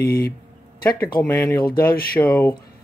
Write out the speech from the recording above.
The technical manual does show